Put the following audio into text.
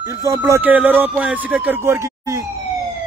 Ils ont bloqué le rond-point cité Keur Gorgui.